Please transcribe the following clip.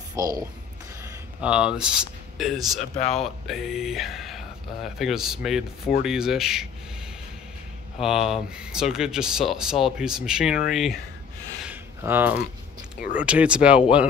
Full. This is about a, I think it was made in the 40s-ish. So good, just solid piece of machinery. Rotates about